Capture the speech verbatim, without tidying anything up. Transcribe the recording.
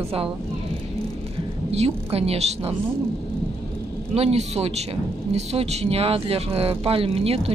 Сказала. Юг, конечно, ну, но не Сочи. Не Сочи, не Адлер. Пальм нету.